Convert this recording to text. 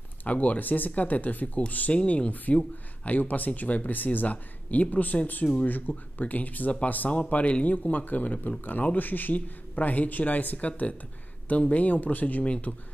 Agora, se esse catéter ficou sem nenhum fio, aí o paciente vai precisar ir para o centro cirúrgico, porque a gente precisa passar um aparelhinho com uma câmera pelo canal do xixi para retirar esse catéter. Também é um procedimento